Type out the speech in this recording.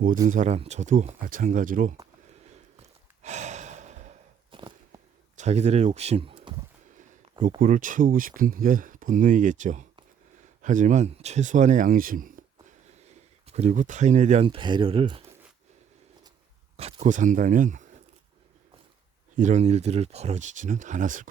모든 사람, 저도 마찬가지로 자기들의 욕심, 욕구를 채우고 싶은 게 본능이겠죠. 하지만 최소한의 양심, 그리고 타인에 대한 배려를 갖고 산다면 이런 일들을 벌어지지는 않았을